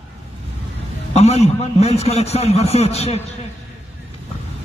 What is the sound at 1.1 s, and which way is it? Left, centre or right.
Speech, left.